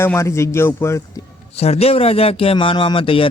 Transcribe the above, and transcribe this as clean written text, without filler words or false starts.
મારી જગ્યા ઉપર. સરદેવ રાજા કે માનવામાં તૈયાર.